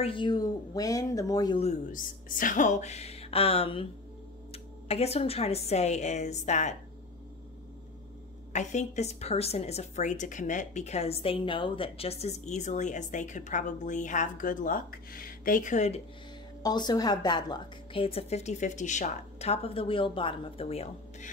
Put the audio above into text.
You win, the more you lose. So I guess what I'm trying to say is that I think this person is afraid to commit because they know that just as easily as they could probably have good luck, they could also have bad luck. Okay, it's a 50-50 shot. Top of the wheel, bottom of the wheel.